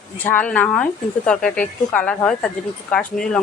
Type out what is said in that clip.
ঝাল না হয়, কিন্তু তরকারিটা একটু কালার হয়, তার জন্য একটু কাশ্মীরি লঙ্কা।